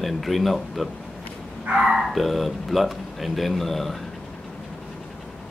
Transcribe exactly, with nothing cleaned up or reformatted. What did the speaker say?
And drain out the, the blood, and then uh,